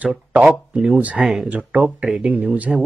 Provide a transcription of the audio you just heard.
जो top news हैं, जो top trading news है, वो।